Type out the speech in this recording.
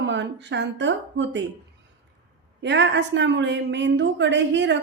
मन शांत होते. या आसनामुळे मेंदूकडेही रक्त.